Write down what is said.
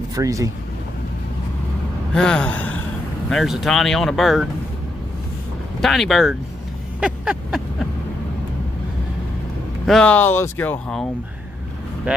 Freezy. There's a tiny on a bird. Tiny bird. Oh, let's go home.